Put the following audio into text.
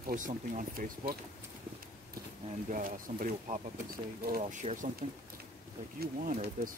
Post something on Facebook, and somebody will pop up and say, or I'll share something. Like, you won, or this.